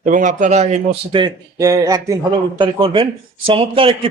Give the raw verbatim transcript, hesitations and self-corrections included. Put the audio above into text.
এবং আপনারা এই মসজিদে এ, একদিন হলেও ইফতারি করবেন। চমৎকার একটি।